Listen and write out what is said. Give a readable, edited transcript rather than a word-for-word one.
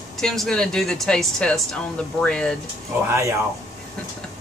Tim's going to do the taste test on the bread. Oh, hi, y'all.